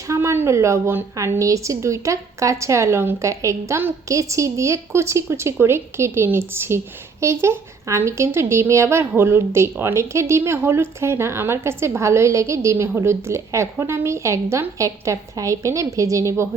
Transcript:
সামান্য লবণ, আর নিয়েছি দুইটা কাঁচা লঙ্কা, একদম কেচি দিয়ে কুচি কুচি করে কেটে নিচ্ছি। এই যে আমি কিন্তু ডিমে আবার হলুদ দিই, অনেকে ডিমে হলুদ খায় না, আমার কাছে ভালোই লাগে ডিমে হলুদ দিলে। এখন আমি একদম একটা ফ্রাই প্যানে ভেজে নেব।